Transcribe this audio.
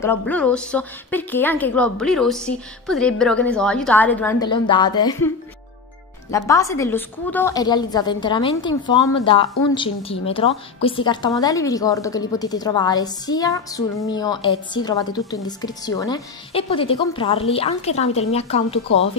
Globulo rosso, perché anche i globuli rossi potrebbero, che ne so, aiutare durante le ondate. La base dello scudo è realizzata interamente in foam da 1 centimetro. Questi cartamodelli vi ricordo che li potete trovare sia sul mio Etsy, trovate tutto in descrizione, e potete comprarli anche tramite il mio account Ko-fi.